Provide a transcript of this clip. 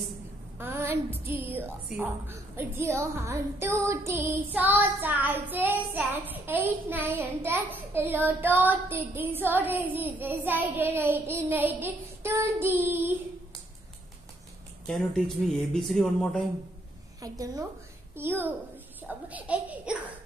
1, 0, 0, 1, 2, 3, 4, 5, 6, 7, 8, 9, 10, 11, 12, 13, 14, 15, 16, 17, 18, 19, 20. Can you teach me ABCD one more time? I don't know. You.